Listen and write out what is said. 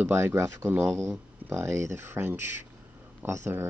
Biographical novel by the French author.